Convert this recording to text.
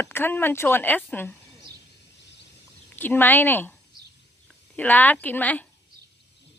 Kann man schon essen. กินไหมเนี่ยที่รักกินไหม?